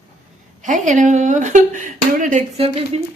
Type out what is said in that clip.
Hi, hello, നമ്മുടെ ഡെക്സോ baby.